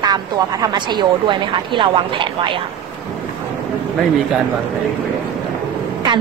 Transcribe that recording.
ตามตัวพระธรรมชโยด้วยไหมคะที่เราวางแผนไว้อะค่ะ ไม่มีการวางแผน การ